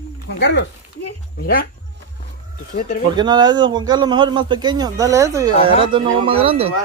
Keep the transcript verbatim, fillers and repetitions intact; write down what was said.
Juan Carlos, mira. Tu suéter. ¿Por qué no le das a Juan Carlos mejor, más pequeño? Dale eso y agárrate uno más grande.